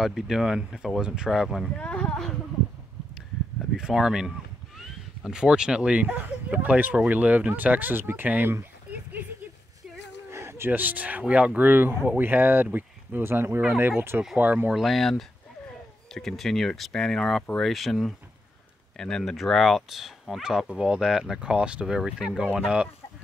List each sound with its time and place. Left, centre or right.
0.0 s speech: centre
1.8 s speech: centre
3.7 s speech: centre; by 9.3 s right
10.3 s a sound: right
10.7 s speech: right
14.7 s speech: centre